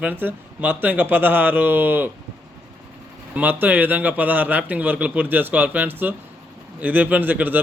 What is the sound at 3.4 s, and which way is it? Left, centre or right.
A man's voice, right.